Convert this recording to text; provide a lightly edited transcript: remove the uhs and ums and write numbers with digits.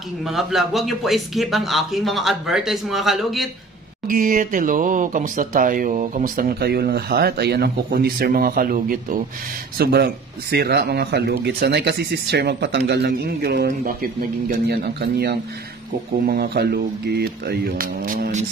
Aking mga vlog. Huwag niyo po skip ang aking mga advertise, mga kalugit. Kalugit, hello! Kamusta tayo? Kamusta nga kayo lahat? Ayan ang kuko ni Sir, mga kalugit, oh. Sobrang sira, mga kalugit. Sanay kasi si Sir magpatanggal ng ingron. Bakit naging ganyan ang kaniyang kuko, mga kalugit? Ayun.